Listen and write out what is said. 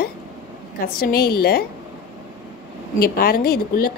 கஷ்டமே இல்லை. இங்கே பாருங்கள், இதுக்குள்ளே.